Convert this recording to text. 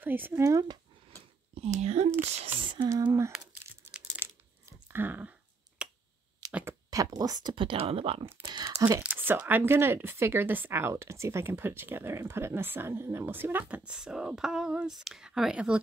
Place around, and some like pebbles to put down on the bottom. Okay, so I'm gonna figure this out and see if I can put it together and put it in the sun, and then we'll see what happens. So pause. All right, I've looked.